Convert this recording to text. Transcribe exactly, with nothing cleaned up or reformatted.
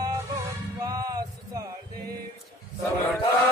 भवत्वा सुसार्देवी. समर्था.